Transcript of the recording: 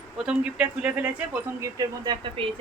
প্রথম গিফটটা খুলে ফেলেছে, প্রথম গিফটের মধ্যে একটা পেয়েছে।